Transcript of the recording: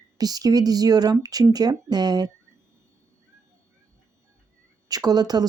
Bisküvi diziyorum. Çünkü çikolatalı.